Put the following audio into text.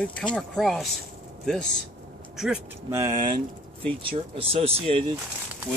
We've come across this drift mine feature associated with